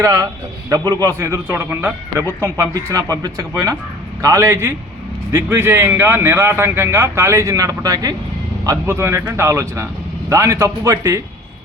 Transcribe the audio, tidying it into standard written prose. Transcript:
డబ్బుల కోసం ఎదురు చూడకుండా ప్రభుత్వం పంపించినా పంపించకపోయినా కాలేజీ దిగ్విజయంగా నిరాటంకంగా కాలేజీ నడపడానికి అద్భుతమైనటువంటి ఆలోచన. దాన్ని తప్పుబట్టి.